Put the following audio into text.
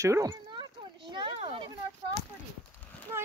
Shoot him. You're not going to shoot. No. It's not even our property. No,